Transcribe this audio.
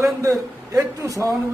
একটু সহানুভূতি।